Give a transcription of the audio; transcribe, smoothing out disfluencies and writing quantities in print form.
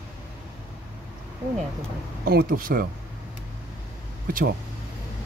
뻔해요, 그거. 아무것도 없어요. 그쵸?